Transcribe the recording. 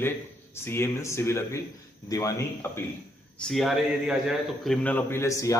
है। CA means civil appeal, दीवानी appeal. CRA यदि आ जाए तो क्रिमिनल अपील है।